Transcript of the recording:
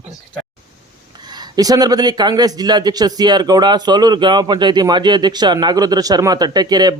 ಈ ಸಂದರ್ಭದಲ್ಲಿ ಕಾಂಗ್ರೆಸ್ ಜಿಲ್ಲಾಧ್ಯಕ್ಷ ಸಿಆರ್ ಗೌಡ, ಸೋಲೂರು ಗ್ರಾಮ ಪಂಚಾಯಿತಿ ಮಾಜಿ ಅಧ್ಯಕ್ಷ ನಾಗರುದ್ರ ಶರ್ಮಾ ತಟ್ಟೆಕೆರೆ.